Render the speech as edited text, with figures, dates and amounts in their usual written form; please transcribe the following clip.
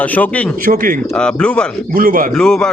Shocking. Shocking. Blue bar. Blue bar. Blue bar.